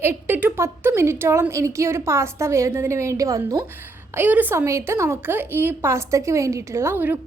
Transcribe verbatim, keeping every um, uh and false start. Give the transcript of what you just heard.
എട്ട് ടു പത്ത് മിനിറ്റോളം എനിക്ക് ഈ ഒരു പാസ്ത വേവുന്നതിന് വേണ്ടി വന്നു. ഈ ഒരു സമയത്ത് നമുക്ക് ഈ പാസ്തയ്ക്ക് വേണ്ടിയിട്ടുള്ള ഒരു